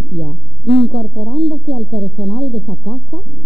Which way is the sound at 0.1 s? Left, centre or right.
Right.